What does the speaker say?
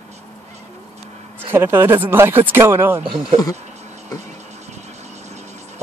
This caterpillar doesn't like what's going on.